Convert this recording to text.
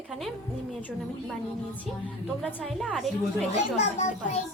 এখানে মেয়ের জন্য আমি বানিয়ে নিয়েছি। তোমরা চাইলে আর একটু এতে জল রাখতে পারো।